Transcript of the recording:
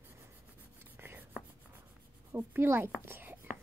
Hope you like it.